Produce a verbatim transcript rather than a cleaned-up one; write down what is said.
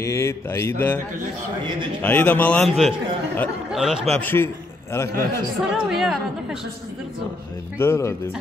Аида. Аида Маланзе. Арахь бааԥши, арахь бааԥши. Сара уи ара аныҳәашьа сыздырӡом. Ибдыруеит.